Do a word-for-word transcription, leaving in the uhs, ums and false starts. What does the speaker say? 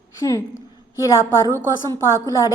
హ్మ్, ఇలా పరువు కోసం పాకులాడే.